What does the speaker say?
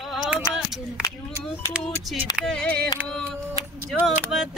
क्यों पूछते हो जो।